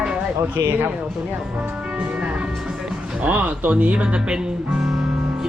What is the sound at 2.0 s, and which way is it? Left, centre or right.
Speech, right.